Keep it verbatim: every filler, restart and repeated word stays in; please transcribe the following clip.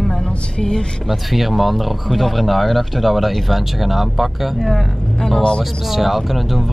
Met ons vier. Met vier man er ook goed Ja. over nagedacht hoe dat we dat eventje gaan aanpakken. Ja. En wat we speciaal kunnen doen.